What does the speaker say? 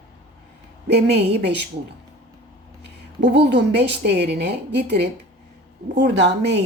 Ve M'yi 5 buldum. Bu bulduğum 5 değerine getirip burada M.